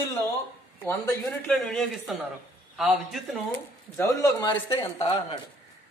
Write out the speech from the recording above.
100 యూనిట్లను వినియోగిస్తున్నారు. ఆ విద్యుత్తును జౌల్లోకి మారిస్తే ఎంత అన్నాడు.